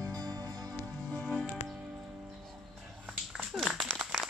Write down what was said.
Schön.